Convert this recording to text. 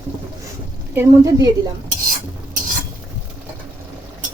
এর মধ্যে দিয়ে দিলাম।